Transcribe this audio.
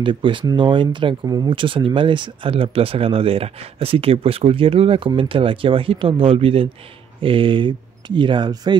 Pues no entran como muchos animales a la plaza ganadera. Así que pues cualquier duda coméntenla aquí abajito, no olviden ir al Facebook.